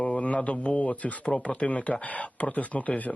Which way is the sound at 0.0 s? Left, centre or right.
Left.